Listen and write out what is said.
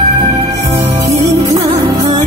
Piękna.